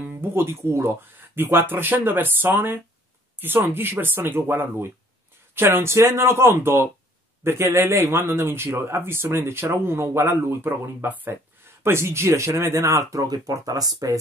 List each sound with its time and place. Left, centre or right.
0.0 s speech: right
11.8 s speech: right
13.1 s speech: right